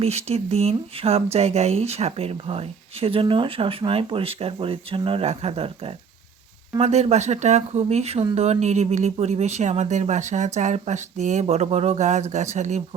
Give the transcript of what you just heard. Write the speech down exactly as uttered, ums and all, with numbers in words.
বৃষ্টির দিন সব জায়গায়ই সাপের ভয়, সেজন্য সবসময় পরিষ্কার পরিচ্ছন্ন রাখা দরকার। আমাদের বাসাটা খুবই সুন্দর, নিরিবিলি পরিবেশে আমাদের বাসা, চারপাশ দিয়ে বড় বড় গাছ গাছালি।